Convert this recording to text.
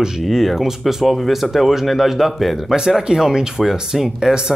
Como se o pessoal vivesse até hoje na Idade da Pedra. Mas será que realmente foi assim? Essa